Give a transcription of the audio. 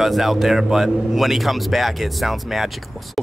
Does out there, but when he comes back, it sounds magical.